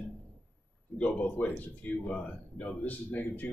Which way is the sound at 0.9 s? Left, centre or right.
Left.